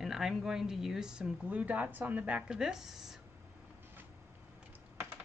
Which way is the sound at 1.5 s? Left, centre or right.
Right.